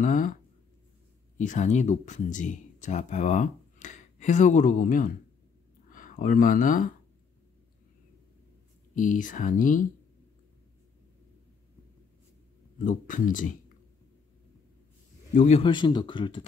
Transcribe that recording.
이 산이 높은지. 자, 봐봐. 해석으로 보면 얼마나 이 산이 높은지. 요게 훨씬 더 그럴듯.